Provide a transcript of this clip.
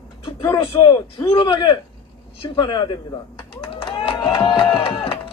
투표로서 준엄하게 심판해야 됩니다.